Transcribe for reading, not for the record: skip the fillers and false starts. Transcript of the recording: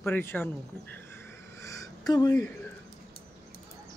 परेशान हो गई। तो भाई।